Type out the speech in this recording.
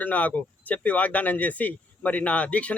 నాకు చెప్పి వాగ్దానం చేసి మరి నా దీక్షను.